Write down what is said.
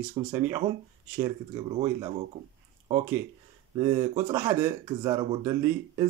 ሰሚዕኹም share ክትገብርዎ ይላበወኩም። Okay፣ ቁፅሪ 1 ክዛረቦ ደሊ።